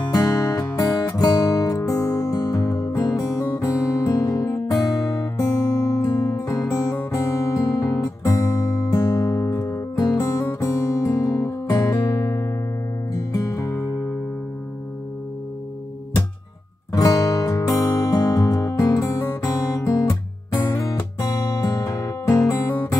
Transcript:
(no speech)